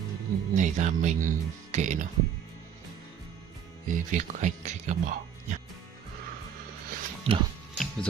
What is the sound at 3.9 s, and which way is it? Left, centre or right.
Speech, right.